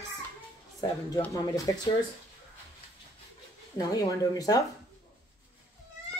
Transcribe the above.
7. Do you want mommy to fix yours? No, you want to do them yourself?